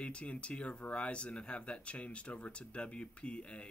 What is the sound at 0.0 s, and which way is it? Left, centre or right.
Speech, centre.